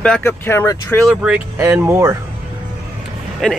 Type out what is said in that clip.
Backup camera, trailer brake, and more. An